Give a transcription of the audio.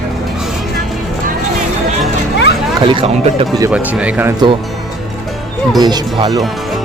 খালি কাউন্টারটা খুঁজে পাচ্ছি না। এখানে তো বেশ ভালো।